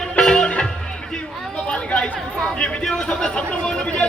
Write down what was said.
ನೋಡಿ ವಿಜಯವು ನಮ್ಮ ಪಾಲಿಗಾಯಿತು. ಈ ವಿಜಯೋತ್ಸವದ ಸಂಭ್ರಮವನ್ನು ವಿಜಯ.